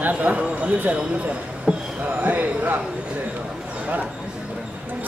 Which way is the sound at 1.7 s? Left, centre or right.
Right.